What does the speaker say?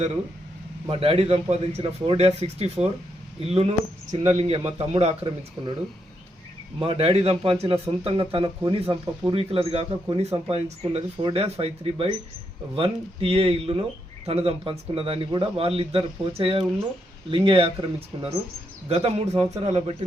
మా డాడీ సంపాదించిన 4-64 ఇల్లును చిన్న లింగ మా తమ్ముడు ఆక్రమించుకున్నాడు. మా డాడీ సంపాదించిన సొంతంగా తన కొని పూర్వీకులది కాక కొని సంపాదించుకున్నది 4-53/1 TA ఇల్లును తను సంపాదించుకున్న దాన్ని కూడా వాళ్ళిద్దరు పోచయ్య లింగయ్య ఆక్రమించుకున్నారు. గత 3 సంవత్సరాల బట్టి.